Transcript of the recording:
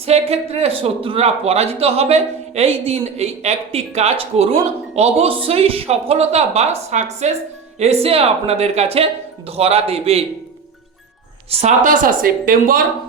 সেক্ষেত্রে শত্রুরা পরাজিত হবে। এই দিন এই একটি কাজ করুন, অবশ্যই সফলতা বা সাকসেস এসে আপনাদের কাছে ধরা দেবে। 27শে সেপ্টেম্বর।